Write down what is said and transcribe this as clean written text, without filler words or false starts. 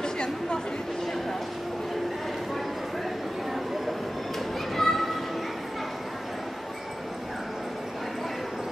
Вообще, ну, на следующий этаж.